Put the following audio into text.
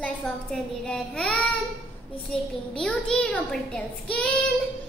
Sly Fox and the Red Hen, The Sleeping Beauty, Rumpelstiltskin.